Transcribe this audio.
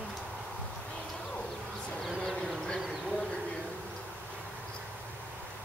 I know. So they're not gonna make me work again.